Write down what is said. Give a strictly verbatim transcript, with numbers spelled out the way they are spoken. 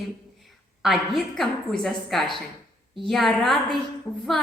А діткам Кузя скаже: "Я радий вас.